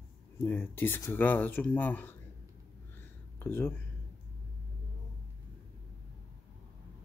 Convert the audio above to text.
네, 디스크가 좀 막, 그죠?